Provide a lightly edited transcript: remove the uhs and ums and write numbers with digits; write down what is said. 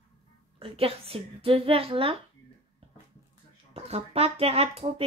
Regarde ces deux verres-là. T'auras pas intérêt à tomber.